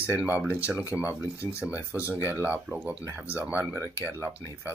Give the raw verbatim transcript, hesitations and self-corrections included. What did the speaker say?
से इन मॉब लिंचरों के mob lynching से महफूज होंगे। अल्लाह आप लोगों को अपने हिफ्ज़ अमान में रखे, अल्लाह अपनी हिफाजत।